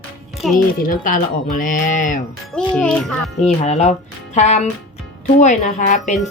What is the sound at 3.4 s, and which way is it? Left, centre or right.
Speech, left.